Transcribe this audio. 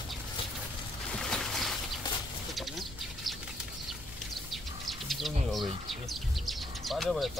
흰종이가 왜 있지? 빠져버렸다.